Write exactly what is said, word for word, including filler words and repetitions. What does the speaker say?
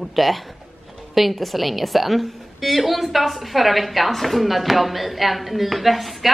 Gjorde för inte så länge sedan. I onsdags förra veckan så unnade jag mig en ny väska.